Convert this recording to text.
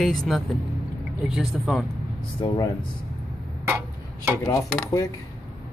Case, nothing. It's just a phone. Still runs. Shake it off real quick.